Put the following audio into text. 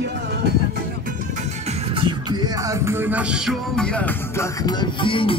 Тебе одной нашел я вдохновение.